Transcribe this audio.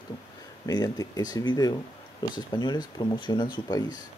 Mediante ese video, los españoles promocionan su país.